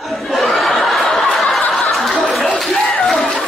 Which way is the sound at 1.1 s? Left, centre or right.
Centre.